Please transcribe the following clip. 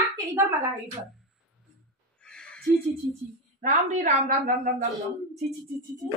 के इधर लगा है, इधर। छी छी छी छी, राम रे राम राम राम राम राम राम, छी छी छी छी छी।